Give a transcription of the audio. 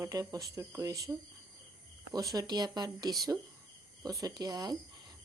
ঘৰতে প্ৰস্তুত কৰিছোঁ। পচতীয়া পাত দিছোঁ, পচতীয়া আগ।